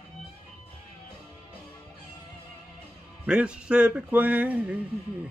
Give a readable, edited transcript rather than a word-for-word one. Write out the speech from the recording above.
Mississippi Queen.